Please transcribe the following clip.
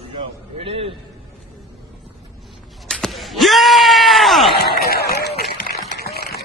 Here it is. Yeah!